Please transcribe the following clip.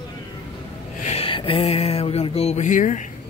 And we're gonna go over here.